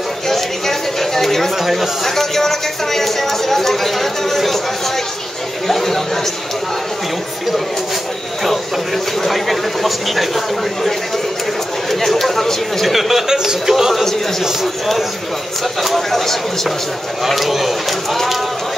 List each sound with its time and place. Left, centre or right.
0.3 s a sound: centre
1.6 s speech: centre
2.1 s speech: centre
5.7 s chatter: centre
9.2 s speech: centre
12.8 s speech: centre
13.3 s speech: centre
15.8 s speech: centre